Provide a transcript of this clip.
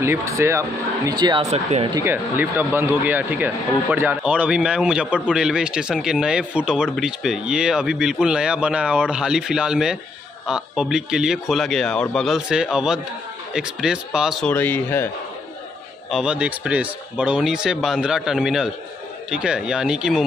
Lift से आप नीचे आ सकते हैं, ठीक है। लिफ्ट अब बंद हो गया है, ठीक है, अब ऊपर जा रहे हैं। और अभी मैं हूँ मुजफ्फरपुर रेलवे स्टेशन के नए foot over bridge पे। ये अभी बिल्कुल नया बना है और हाल ही फिलहाल में पब्लिक के लिए खोला गया है। और बगल से अवध एक्सप्रेस पास हो रही है, अवध एक्सप्रेस बरौनी से बांद्रा टर्मिनल, ठीक है, यानी कि।